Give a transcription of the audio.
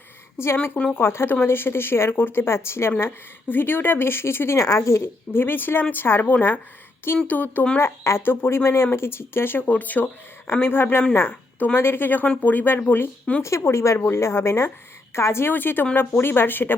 যে আমি কোনো কথা তোমাদের সাথে শেয়ার করতে পারছিলাম না। ভিডিওটা বেশ কিছুদিন আগের, ভেবেছিলাম ছাড়বো না, কিন্তু তোমরা এত পরিমাণে আমাকে জিজ্ঞাসা করছো, আমি ভাবলাম না, তোমাদেরকে যখন পরিবার বলি, মুখে পরিবার বললে হবে না, কাজেও যে তোমরা পরিবার সেটা।